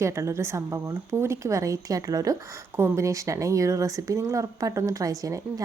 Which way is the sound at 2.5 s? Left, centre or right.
Right.